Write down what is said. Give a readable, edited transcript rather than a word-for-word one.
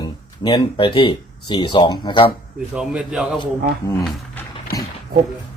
เน้นไปที่42นะครับ 42เม็ดเดียวครับผม อืม ครบ